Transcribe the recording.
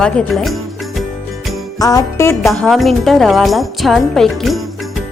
घेतलाय. 8 ते 10 मिनटं रवाला छानपैकी.